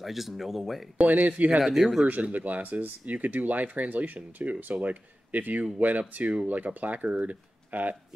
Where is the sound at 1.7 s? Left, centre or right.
Centre.